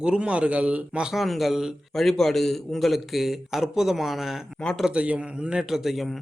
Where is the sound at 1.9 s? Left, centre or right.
Centre.